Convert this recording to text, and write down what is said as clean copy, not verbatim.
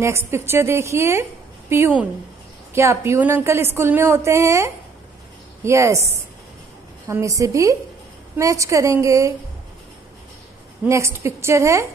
Next picture देखिए, peon. क्या peon uncle school में होते हैं? यस, हम इसे भी मैच करेंगे। नेक्स्ट पिक्चर है।